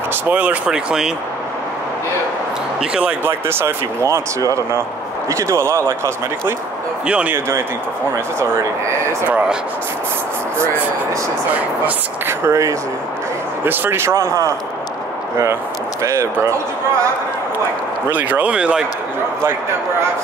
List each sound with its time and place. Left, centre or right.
0.1 s speech: right; by 1.1 s centre
3.3 s speech: right
5.3 s speech: right
7.1 s speech: centre
7.3 s speech: right
12.3 s speech: right
16.0 s speech: right
18.1 s speech: right